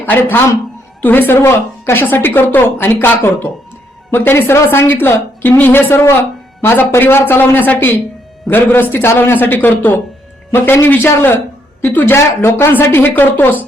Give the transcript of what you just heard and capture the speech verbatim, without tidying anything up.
अरे थांब, तू हे सर्व कशासाठी करतो आणि का करतो? मग त्यांनी सरळ सांगितलं की मी हे सर्व माझा परिवार चालवण्यासाठी, घरगृहस्थी चालवण्यासाठी करतो. मग त्यांनी विचारलं की तू ज्या लोकांसाठी हे करतोस.